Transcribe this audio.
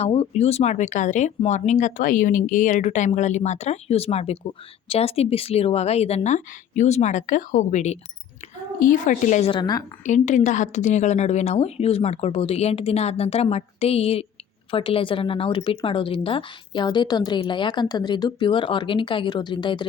ನಾವು ಯೂಸ್ ಮಾಡಬೇಕಾದ್ರೆ ಮಾರ್ನಿಂಗ್ ಅಥವಾ ಈವ್ನಿಂಗ್ ಈ ಎರಡು ಟೈಮ್ಗಳಲ್ಲಿ ಮಾತ್ರ ಯೂಸ್ ಮಾಡಬೇಕು. ಜಾಸ್ತಿ ಬಿಸಿಲಿರುವಾಗ ಇದನ್ನು ಯೂಸ್ ಮಾಡೋಕ್ಕೆ ಹೋಗಬೇಡಿ. ಈ ಫರ್ಟಿಲೈಸರನ್ನು 8ರಿಂದ 10 ದಿನಗಳ ನಡುವೆ ನಾವು ಯೂಸ್ ಮಾಡ್ಕೊಳ್ಬೋದು. 8 ದಿನ ಆದ ನಂತರ ಮತ್ತೆ ಈ ಫರ್ಟಿಲೈಸರನ್ನು ನಾವು ರಿಪೀಟ್ ಮಾಡೋದ್ರಿಂದ ಯಾವುದೇ ತೊಂದರೆ ಇಲ್ಲ. ಯಾಕಂತಂದರೆ ಇದು ಪ್ಯೂರ್ ಆರ್ಗ್ಯಾನಿಕ್ ಆಗಿರೋದ್ರಿಂದ ಇದರಲ್ಲಿ.